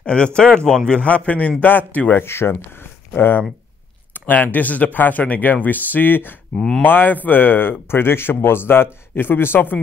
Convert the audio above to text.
And the third one will happen in that direction. And this is the pattern again we see. My prediction was that it will be something.